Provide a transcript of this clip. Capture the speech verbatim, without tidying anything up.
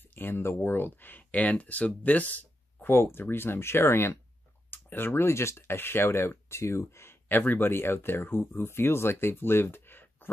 and the world. And so this quote, the reason I'm sharing it, is really just a shout out to everybody out there who, who feels like they've lived